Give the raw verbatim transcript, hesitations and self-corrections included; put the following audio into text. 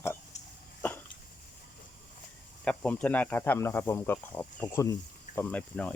ครับ ครับผมชนะคาธรรมนะครับ ผมก็ขอบพระคุณพ่อแม่พี่น้อง